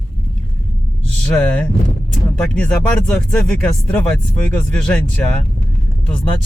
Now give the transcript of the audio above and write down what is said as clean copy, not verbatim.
Że tak nie za bardzo chce wykastrować swojego zwierzęcia, to znaczy.